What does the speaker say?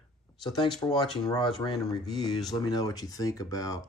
So thanks for watching Rod's Random Reviews. Let me know what you think about